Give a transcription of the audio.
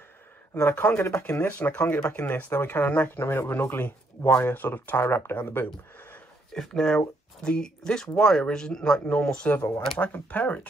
And then I can't get it back in this, and I can't get it back in this. Then we kind of knackered and we end up with an ugly wire sort of tie wrap down the boom. If now, this wire isn't like normal servo wire. If I compare it